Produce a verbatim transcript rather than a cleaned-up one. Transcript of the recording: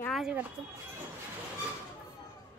यहाँ से करते।